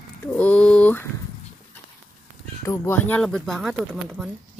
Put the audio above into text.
Tuh. Tuh buahnya lebet banget tuh teman-teman.